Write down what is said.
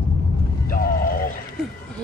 Doll.